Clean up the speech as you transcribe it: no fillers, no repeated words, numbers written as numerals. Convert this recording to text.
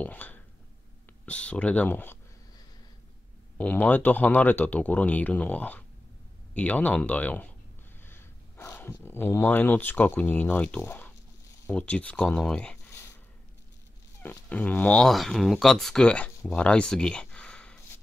それでも、お前と離れたところにいるのは嫌なんだよ。お前の近くにいないと落ち着かない。もう、ムカつく。笑いすぎ。